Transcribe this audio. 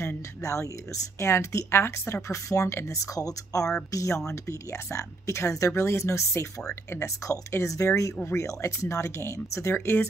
Values. And the acts that are performed in this cult are beyond BDSM because there really is no safe word in this cult. It is very real. It's not a game. So there is